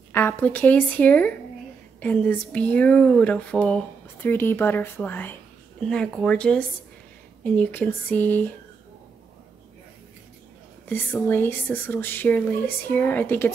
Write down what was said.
Appliques here, and this beautiful 3D butterfly. Isn't that gorgeous? And you can see this lace, this little sheer lace here. I think it's